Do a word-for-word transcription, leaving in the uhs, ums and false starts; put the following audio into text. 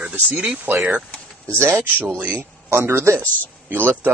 The C D player is actually under this. You lift up.